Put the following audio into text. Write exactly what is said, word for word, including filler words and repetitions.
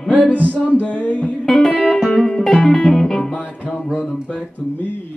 Maybe someday you might come running back to me.